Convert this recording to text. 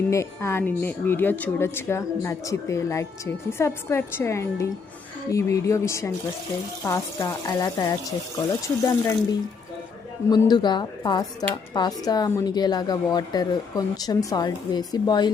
నిన్నే వీడియో చూడొచ్చుగా, నచ్చితే లైక్ చేసి సబ్స్క్రైబ్ చేయండి. ఈ వీడియో విషయానికి వస్తే పాస్తా ఎలా తయారు చేసుకోవాలో చూద్దాం రండి. ముందుగా పాస్తా మునిగేలాగా వాటర్, కొంచెం సాల్ట్ వేసి బాయిల్.